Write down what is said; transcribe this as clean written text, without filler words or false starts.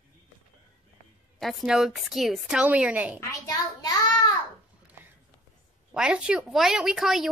That's no excuse. Tell me your name. I don't know. Why don't we call you